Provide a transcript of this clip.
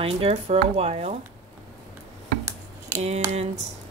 Binder for a while, and